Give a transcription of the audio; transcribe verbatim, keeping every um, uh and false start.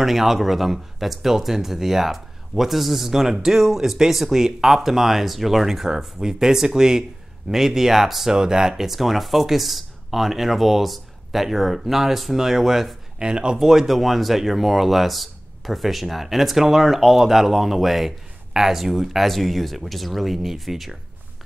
Learning algorithm that's built into the app. What this is gonna do is basically optimize your learning curve. We've basically made the app so that it's going to focus on intervals that you're not as familiar with and avoid the ones that you're more or less proficient at. And it's gonna learn all of that along the way as you, as you use it, which is a really neat feature.